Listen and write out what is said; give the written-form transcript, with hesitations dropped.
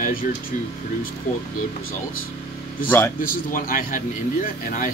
Measured to produce, quote, good results. This is the one I had in India, and I